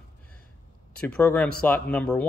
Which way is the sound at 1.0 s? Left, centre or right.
Centre.